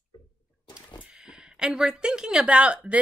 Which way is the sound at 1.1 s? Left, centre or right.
Centre.